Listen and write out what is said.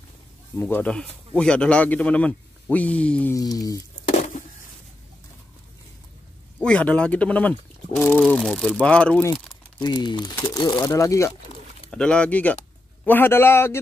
Semoga ada. Wih, ada lagi teman-teman. Wih. Wih, ada lagi teman-teman. Oh, mobil baru nih. Wih, yuk, ada lagi gak? Ada lagi gak? Wah, ada lagi.